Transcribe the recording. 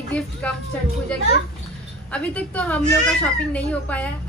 Gift का छठ पूजा gift. अभी तक तो हम लोग का शॉपिंग नहीं हो पाया।